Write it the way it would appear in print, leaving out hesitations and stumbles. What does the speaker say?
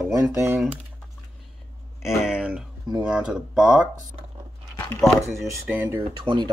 Winthin. And move on to the box. Box is your standard $20